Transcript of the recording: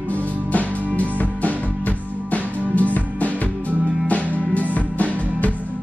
(no speech)